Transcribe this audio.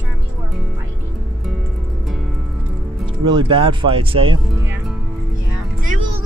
Army were fighting. Really bad fights, eh? Yeah. Yeah. They will.